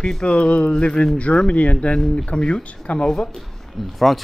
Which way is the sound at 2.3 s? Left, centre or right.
Left.